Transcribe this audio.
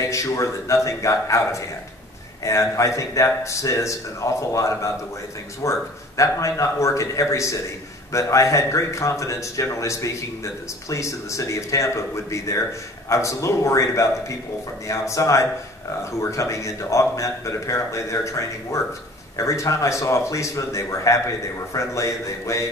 Make sure that nothing got out of hand. And I think that says an awful lot about the way things work. That might not work in every city, but I had great confidence, generally speaking, that the police in the city of Tampa would be there. I was a little worried about the people from the outside who were coming in to augment, but apparently their training worked. Every time I saw a policeman, they were happy, they were friendly, they waved.